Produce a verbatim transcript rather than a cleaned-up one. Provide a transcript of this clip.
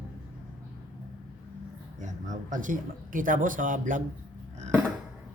Yan, mapapansin, kita mo sa vlog. Ah,